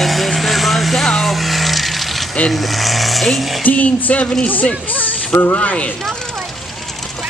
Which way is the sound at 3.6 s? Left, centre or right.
Left.